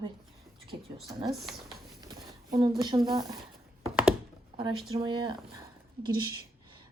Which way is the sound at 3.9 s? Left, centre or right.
Centre.